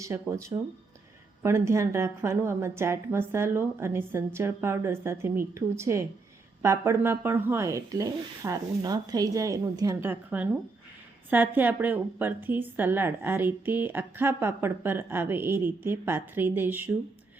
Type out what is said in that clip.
શકો છો. પણ ધ્યાન રાખવાનું, આમાં ચાટ મસાલો અને સંચળ પાવડર સાથે મીઠું છે, પાપડમાં પણ હોય એટલે ખારું ન થઈ જાય એનું ધ્યાન રાખવાનું. સાથે આપણે ઉપરથી સલાડ આ રીતે આખા પાપડ પર આવે એ રીતે પાથરી દઈશું.